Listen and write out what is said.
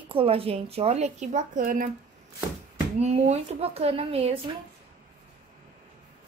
Gente, olha que bacana. Muito bacana mesmo.